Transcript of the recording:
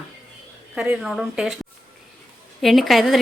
ಕರೀರಿ ನೋಡೋಣ ಟೇಸ್ಟ್. ಎಣ್ಣೆ ಕಾಯ್ದದ್ರಿ.